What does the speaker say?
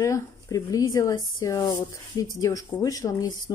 Приблизилась, вот видите, девушку вышила, мне здесь